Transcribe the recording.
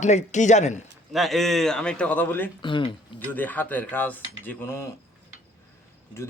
আপনি কি জানেন? না, আমি একটা কথা বলি, যদি হাতের কাজ যে কোনো যদি।